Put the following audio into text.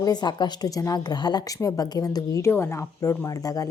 ಸಾಕಷ್ಟು ಜನ ಗೃಹಲಕ್ಷ್ಮಿಯ ಬಗ್ಗೆ ಒಂದು ವಿಡಿಯೋವನ್ನು ಅಪ್ಲೋಡ್ ಮಾಡಿದಾಗ.